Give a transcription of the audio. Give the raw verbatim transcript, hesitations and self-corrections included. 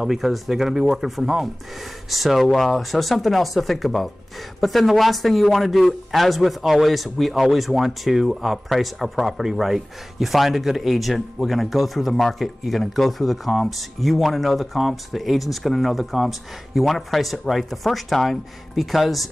Because they're gonna be working from home. So, uh, so something else to think about. But then the last thing you wanna do, as with always, we always want to uh, price our property right. You find a good agent, we're gonna go through the market, you're gonna go through the comps. You wanna know the comps, the agent's gonna know the comps. You wanna price it right the first time because